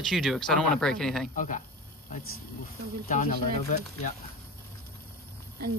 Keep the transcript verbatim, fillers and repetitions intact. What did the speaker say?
You do it because I don't want to break anything. Okay. Let's move So we'll position down a little it bit. Yeah. And.